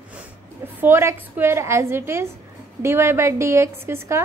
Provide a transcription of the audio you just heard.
4x square as it is, dy by dx किसका?